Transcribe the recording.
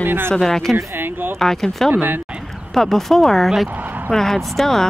so that I can film them. But before, like when I had Stella,